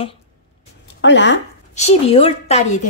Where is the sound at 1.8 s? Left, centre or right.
Centre.